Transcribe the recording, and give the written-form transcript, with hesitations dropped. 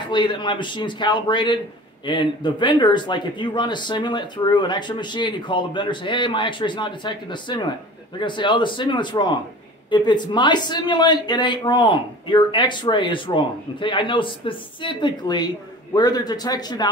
That my machine's calibrated, and the vendors, like if you run a simulant through an X-ray machine, you call the vendor, say, hey, my X-ray's not detecting the simulant. They're gonna say, oh, the simulant's wrong. If it's my simulant, it ain't wrong. Your X-ray is wrong, okay? I know specifically where their detection